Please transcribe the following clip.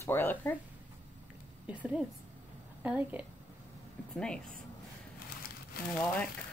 Spoiler card? Yes, it is. I like it. It's nice. My wallet.